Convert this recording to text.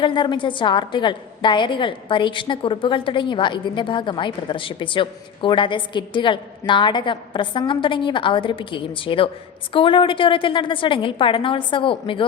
നിർമ്മിച്ച ചാർട്ടുകൾ, ഡയറികൾ, പരീക്ഷണ കുറിപ്പുകൾ തുടങ്ങിയവ ഇതിന്റെ ഭാഗമായി പ്രദർശിപ്പിച്ചു. കൂടാതെ സ്കിറ്റുകൾ, നാടകം, പ്രസംഗം തുടങ്ങിയവ അവതരിപ്പിക്കുകയും ചെയ്തു. സ്കൂൾ ഓഡിറ്റോറിയത്തിൽ നടന്ന ചടങ്ങിൽ പഠനോത്സവവും മികവ്